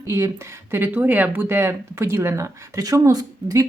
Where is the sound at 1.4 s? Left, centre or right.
Right.